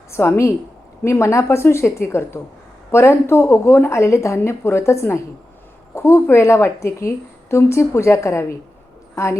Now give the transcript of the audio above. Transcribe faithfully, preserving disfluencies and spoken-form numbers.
स्वामी, मी मनापासून शेती करतो, परंतु उगवून आलेले धान्य पुरतच नाही. खूप वेळेला वाटते की तुमची पूजा करावी आणि.